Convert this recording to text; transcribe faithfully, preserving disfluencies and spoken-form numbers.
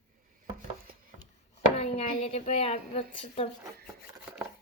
Ben yerleri bayağı bir batırdım.